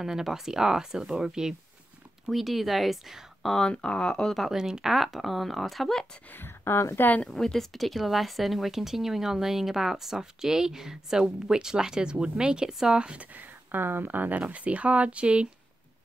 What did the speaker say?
And then a bossy R syllable review. We do those on our All About Learning app on our tablet. Then with this particular lesson, we're continuing on learning about soft G, so which letters would make it soft, and then obviously hard G.